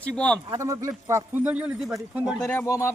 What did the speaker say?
Bomb. આ તમે પેલી ફૂંદડીઓ લીધી બધી ફૂંદડીઓ. બોમ્બ.